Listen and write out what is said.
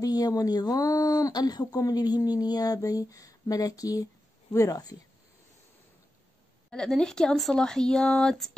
ونظام الحكم اللي بيهمني نيابي ملكي وراثي. هلا بدنا نحكي عن صلاحيات.